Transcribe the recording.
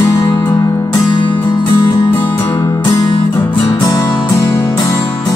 (no speech)